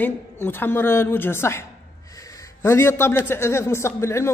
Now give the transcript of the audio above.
وتحمر الوجه صح. هذه الطابلة تاع اثاث مستقبل العلمة.